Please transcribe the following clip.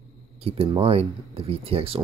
Keep in mind, the VTX